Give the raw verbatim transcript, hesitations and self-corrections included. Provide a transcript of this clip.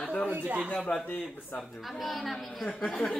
Itu rezekinya berarti besar juga. Amin, amin.